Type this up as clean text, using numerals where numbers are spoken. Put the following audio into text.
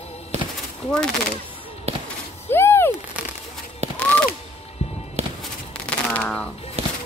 Gorgeous. Yay! Oh! Wow.